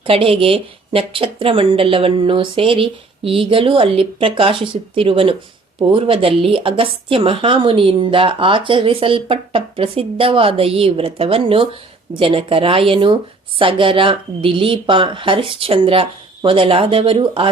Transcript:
ಕಡೆಗೆ ನಕ್ಷತ್ರ ಮಂಡಲವನ್ನು ಸೇರಿ ಈಗಲೂ ಅಲ್ಲಿ ಪ್ರಕಾಶಿಸುತ್ತಿರುವನು. ಪೂರ್ವದಲ್ಲಿ ಅಗಸ್ತ್ಯ ಮಹಾಮುನಿಯಿಂದ ಆಚರಿಸಲ್ಪಟ್ಟ ಪ್ರಸಿದ್ಧವಾದ ಈ ವ್ರತವನ್ನು ಜನಕರಾಯನು, ಸಗರ, ದಿಲೀಪ, ಹರಿಶ್ಚಂದ್ರ ಮೊದಲಾದವರು.